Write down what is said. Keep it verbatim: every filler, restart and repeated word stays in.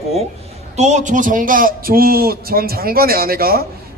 또 조 정가 조 전 장관의 아내가.